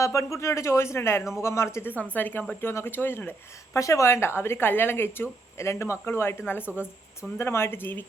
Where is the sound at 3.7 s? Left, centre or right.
Left.